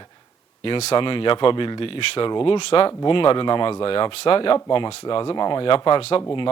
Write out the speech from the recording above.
İnsanın yapabildiği işler olursa bunları namazda yapsa yapmaması lazım ama yaparsa bunlar.